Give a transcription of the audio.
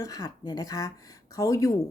หัสเนี่ยนะคะเขาอยู่